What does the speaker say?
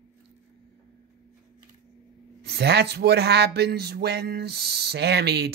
That's what happens when Sammy